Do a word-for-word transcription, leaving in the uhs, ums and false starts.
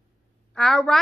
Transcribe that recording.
All right.